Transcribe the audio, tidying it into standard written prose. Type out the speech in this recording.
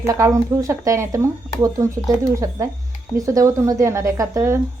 काढून ठेवू शकताय, नाही तर मग ओतूनसुद्धा देऊ शकताय. मी सुद्धा ओतूनच देणार आहे, का तर.